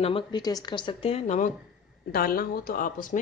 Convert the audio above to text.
नमक भी टेस्ट कर सकते हैं। नमक डालना हो तो आप उसमें।